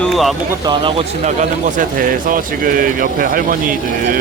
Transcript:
아무것도 안 하고 지나가는 것에 대해서 지금 옆에 할머니들.